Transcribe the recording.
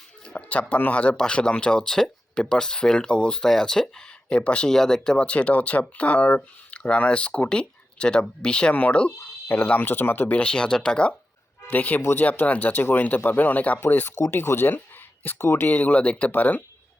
56,500 দাম চাওয়া হচ্ছে, পেপারস ফেল্ড অবস্থায় আছে। এর পাশে ইয়া দেখতে পাচ্ছি, এটা হচ্ছে আপনার রানার স্কুটি, যেটা 20 মডেল, এটা দাম চলছে মাত্র 82,000 টাকা। দেখে বুঝে আপনারা যাচাই করে নিতে পারবেন। অনেক আপুরে স্কুটি খুঁজেন, স্কুটি এগুলো দেখতে পারেন।